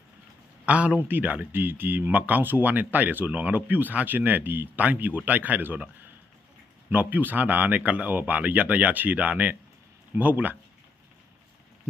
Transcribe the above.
အားလုံးသိတာလေ။ ဒီမကောင်းဆိုးဝါးနဲ့ တိုက်တယ်ဆိုတော့ ငါတို့ ပြုစားခြင်းနဲ့ ဒီတိုင်းပြည်ကို တိုက်ခိုက်တယ်ဆိုတော့နော် ပြုစားတာနဲ့ ဟို ဘာလဲ ယတြာချေတာနဲ့ မဟုတ်ဘူးလား။